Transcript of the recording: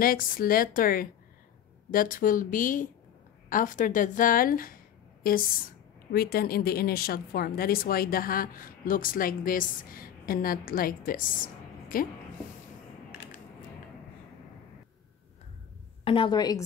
Next letter that will be after the dhal is written in the initial form. That is why the ha looks like this and not like this. Okay. Another